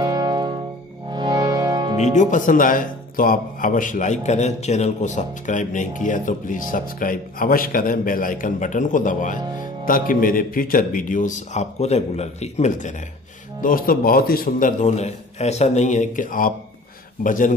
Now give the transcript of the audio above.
Video पसंद आए तो आप अवश्य लाइक करें, चैनल को सब्सक्राइब नहीं किया तो प्लीज़ सब्सक्राइब अवश्य करें, bell icon button को दबाएं ताकि मेरे फ्यूचर वीडियोस आपको रेगुलरली मिलते रहें। दोस्तों बहुत ही सुंदर धुन है, ऐसा नहीं है कि आप भजन।